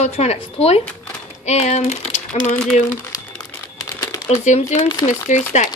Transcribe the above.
Go to our next toy, and I'm going to do a Tsum Tsum's Mystery Stack.